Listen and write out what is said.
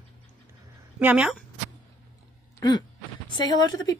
Meow meow. Say hello to the people.